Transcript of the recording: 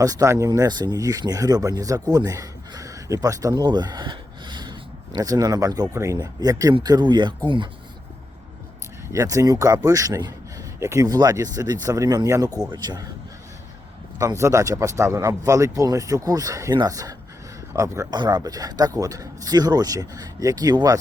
Останні внесені їхні грьобані закони і постанови Національного банку України, яким керує кум Яценюка Пишний, який в владі сидить со времен Януковича. Там задача поставлена обвалить повністю курс і нас ограбить. Так от, всі гроші, які у вас.